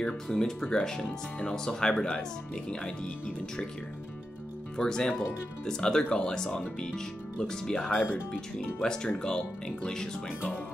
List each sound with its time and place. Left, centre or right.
0.0 s speech: centre
4.7 s speech: centre